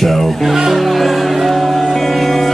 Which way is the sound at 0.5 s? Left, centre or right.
Centre.